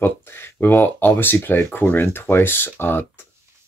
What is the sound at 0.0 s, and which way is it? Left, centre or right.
Speech, left.